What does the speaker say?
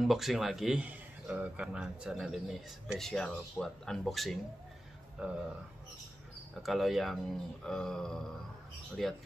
Unboxing lagi karena channel ini spesial buat unboxing. Kalau yang lihat.